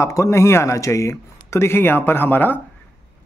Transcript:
आपको नहीं आना चाहिए। तो देखिए यहाँ पर हमारा।